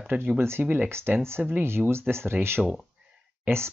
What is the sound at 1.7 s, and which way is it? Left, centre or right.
Speech, right.